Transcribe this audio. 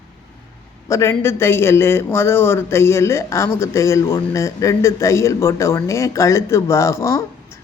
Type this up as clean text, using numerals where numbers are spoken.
இப்போ 2 தையல், மொதல் ஒரு தையல், அமுக்கு தையல் 1, 2 தையல் போட்ட உடனே கழுத்து பாகம்.